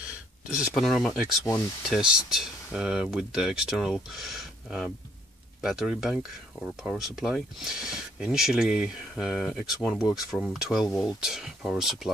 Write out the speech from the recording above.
This is Panorama X1 test with the external battery bank or power supply. Initially, X1 works from 12 volt power supply.